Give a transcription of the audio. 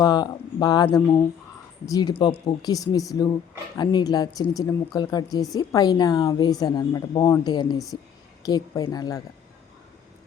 బాదము, జీడిపప్పు, కిస్మిస్లు అన్నీ ఇట్లా చిన్న చిన్న ముక్కలు కట్ చేసి పైన వేసాను అనమాట, బాగుంటాయి అనేసి కేక్ పైన అలాగా.